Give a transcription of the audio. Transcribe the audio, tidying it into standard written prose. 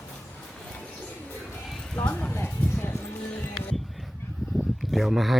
ร้อนหมดแหละแต่มันมี เดี๋ยวมาให้